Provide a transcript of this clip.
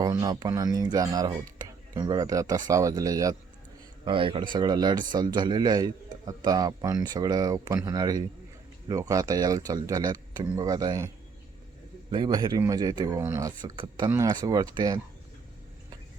भावना आपण आणि जाणार आहोत. तुम्ही बघा, ते आता 6 वाजले यात. बघा, इकडे सगळं लाईट चालू झालेले आहेत. आता आपण सगळं ओपन होणार आहे. लोक आता यायला चालू झाल्यात. तुम्ही बघत आहे, लई भारी मजा येते भावांनो. असं खतरनाक असं वाटते.